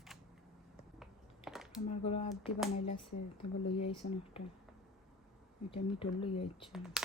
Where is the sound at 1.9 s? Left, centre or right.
Centre.